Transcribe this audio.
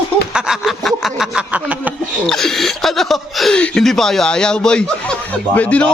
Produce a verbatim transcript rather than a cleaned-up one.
Ano? Hindi pa kayo ayaw, boy. Pwede naman.